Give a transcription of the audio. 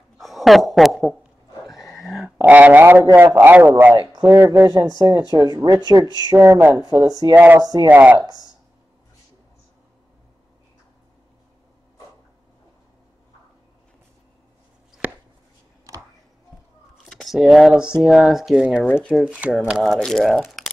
Oh, an autograph I would like. Clear Vision Signatures, Richard Sherman for the Seattle Seahawks. Seattle Seahawks getting a Richard Sherman autograph.